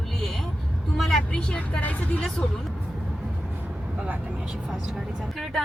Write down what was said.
आहे. तुम्हाला अप्रिशिएट करायचं दिलं सोडून. बघा, आता मी अशी फास्ट गाडी चालवते.